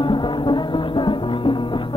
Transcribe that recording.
(no speech)